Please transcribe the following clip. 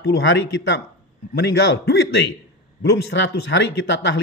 Hari kita meninggal, duit deh. Belum 100 hari kita tahlil.